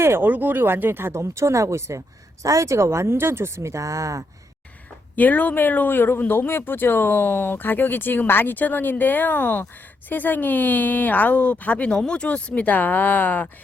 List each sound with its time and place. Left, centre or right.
0.0 s speech: right
5.1 s speech: left
11.9 s speech: centre